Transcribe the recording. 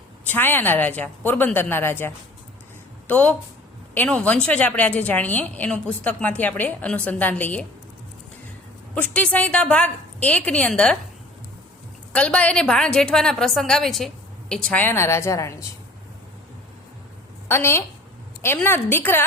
છાયાના રાજા, પોરબંદરના રાજા. તો એનો વંશજ આપણે આજે જાણીએ, એનું પુસ્તકમાંથી આપણે અનુસંધાન લઈએ. પુષ્ટિ સંહિતા ભાગ 1ની અંદર કલબાઈ અને ભાણ જેઠવાના પ્રસંગ આવે છે. એ છાયાના રાજા રાણી છે અને એમના દીકરા.